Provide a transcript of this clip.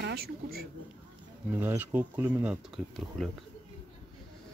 Страшно куче. Не знаеш колко коли минават тук и прахоляк.